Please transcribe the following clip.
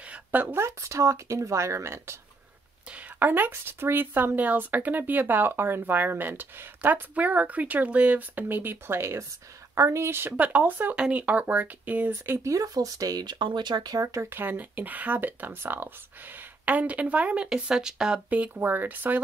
But let's talk environment. Our next three thumbnails are going to be about our environment. That's where our creature lives and maybe plays. Our niche, but also any artwork, is a beautiful stage on which our character can inhabit themselves. And environment is such a big word, so I